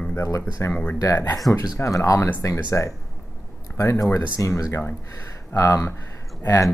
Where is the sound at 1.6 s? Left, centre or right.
Left.